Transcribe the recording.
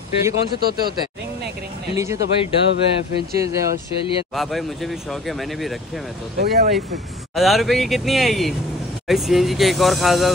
ये कौन से तोते होते हैं? Ring neck, ring neck. नीचे तो भाई डव है, फिंचेस है, ऑस्ट्रेलियन। वाह भाई मुझे भी शौक है, मैंने भी रखे हैं तोते। हो गया भाई फिक्स। 1000 रुपए की कितनी आएगी भाई? CNG के एक और खास बात।